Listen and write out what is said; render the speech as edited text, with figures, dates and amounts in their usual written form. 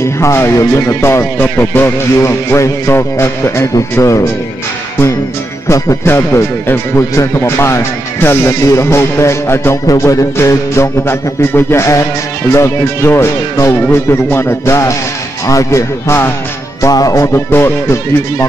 Higher in the thoughts up above you, embrace soft as the angels does. Wings, cut the tethers, and voice on my mind, telling me to hold back. I don't care what it says, long as I can be where you're at. I love and joy, no wicked wanna die. I get high by all the thoughts of you, my